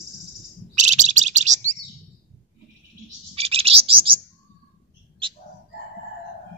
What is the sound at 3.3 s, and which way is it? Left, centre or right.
Bird, right.